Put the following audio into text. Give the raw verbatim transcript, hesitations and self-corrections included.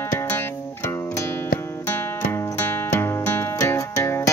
(no speech)